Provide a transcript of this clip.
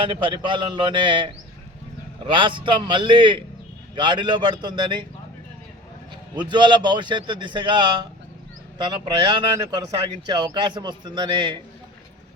పరిపాలనలోనే రాష్ట్రం మళ్ళీ గాడిలో పడుతుందని, ఉజ్వల భవిష్యత్తు దిశగా తన ప్రయాణాన్ని కొనసాగించే అవకాశం వస్తుందని.